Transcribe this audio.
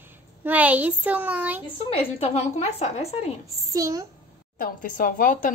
Não é isso, mãe? Isso mesmo, então vamos começar, né, Sarinha? Sim. Então, pessoal, voltando.